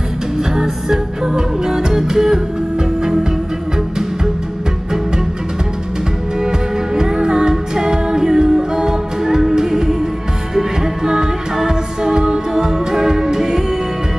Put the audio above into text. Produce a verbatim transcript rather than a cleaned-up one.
Impossible not to do. And I tell you openly, you have my heart, so don't hurt me.